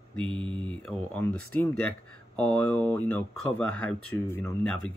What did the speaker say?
On the Steam Deck, I'll cover how to navigate.